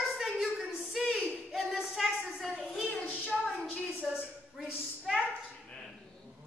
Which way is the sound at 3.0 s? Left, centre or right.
Left.